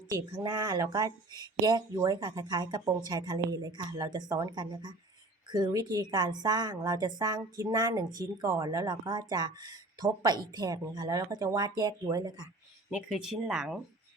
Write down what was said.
จีบข้างหน้าแล้วก็แยกย้วยค่ะคล้ายๆกระโปรงชายทะเลเลยค่ะ เราจะซ้อนกันนะคะ คือวิธีการสร้างเราจะสร้างชิ้นหน้าหนึ่งชิ้นก่อน แล้วเราก็จะทบไปอีกแถบนึงค่ะ แล้วเราก็จะวาดแยกย้วยเลยค่ะ นี่คือชิ้นหลัง